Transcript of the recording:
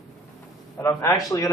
And I'm actually going